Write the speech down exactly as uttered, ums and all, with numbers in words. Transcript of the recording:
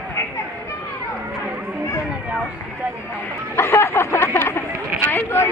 新鲜的鸟屎在你旁边。还说。